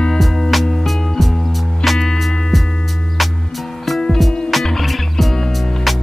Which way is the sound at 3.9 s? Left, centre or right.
Centre.